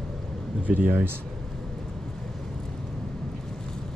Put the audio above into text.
The videos.